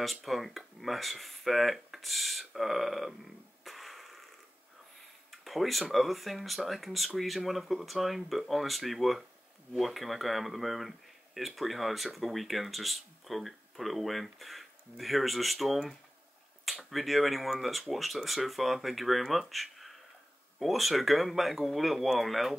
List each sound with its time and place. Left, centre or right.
0.0 s speech: centre
3.6 s a sound: centre
5.3 s speech: centre